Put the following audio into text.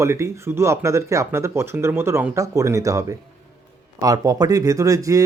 Quality, শুধু আপনাদেরকে আপনাদের পছন্দের মতো রঙটা করে নিতে হবে। আর প্রপার্টির ভেতরে যে